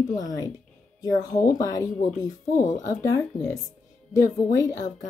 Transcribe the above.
Blind. Your whole body will be full of darkness, devoid of